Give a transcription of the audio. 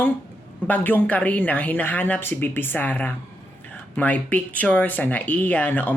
Bagyong Carina, hinahanap si VP Sara. May picture sa NAIA na.